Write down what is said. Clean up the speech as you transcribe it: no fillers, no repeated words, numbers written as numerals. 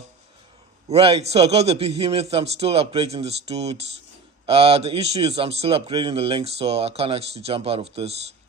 Right, so I got the Behemoth. I'm still upgrading this dude. The issue is I'm still upgrading the link, so I can't actually jump out of this.